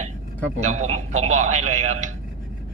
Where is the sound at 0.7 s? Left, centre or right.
Right.